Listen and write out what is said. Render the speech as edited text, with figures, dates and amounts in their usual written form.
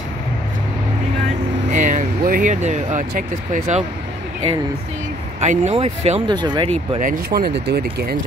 And we're here to check this place out. And I know I filmed this already, but I just wanted to do it again.